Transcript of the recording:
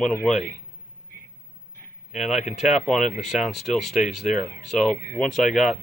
Went away. And I can tap on it and the sound still stays there. So once I got